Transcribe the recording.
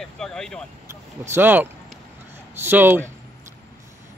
Hey, how you doing? What's up? So,